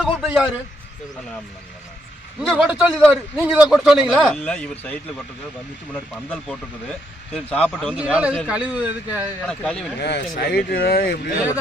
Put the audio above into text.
கூப்பிட்டு யாரு? இங்க கொட்ட சொல்லிதாரு, நீங்க இதை கொட்ட சொன்னீங்களா? இல்ல, இவர் சைட்ல கொட்டிருக்காரு. வந்துட்டு முன்னாடி பந்தல் போட்டிருக்குது. சரி, சாப்பிட்டு வந்து வேலை செய்ய கழிவு எதுக்கு? ஆனா கழிவு இல்லை. சைடு எப்படி?